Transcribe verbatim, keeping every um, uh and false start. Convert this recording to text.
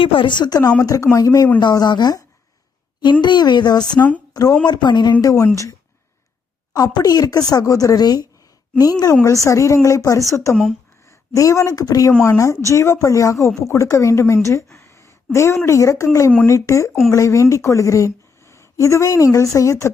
பரிசுத்த நாமத்திற்கு மகிமை உண்டாவதாக. இன்றைய வேதவசனம் ரோமர் பனிரெண்டு ஒன்று. அப்படி இருக்க சகோதரரே, நீங்கள் உங்கள் சரீரங்களை பரிசுத்தமும் தேவனுக்கு பிரியமான ஜீவ பலியாக ஒப்புக் கொடுக்க வேண்டும் என்று தேவனுடைய இரக்கங்களை முன்னிட்டு உங்களை வேண்டிக் கொள்கிறேன். இதுவே நீங்கள் செய்யத்தக்க.